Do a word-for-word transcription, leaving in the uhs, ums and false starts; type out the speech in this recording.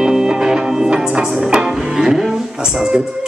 Fantastic. That sounds good.